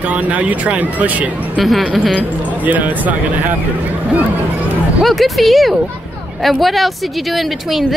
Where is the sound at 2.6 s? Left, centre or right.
Right.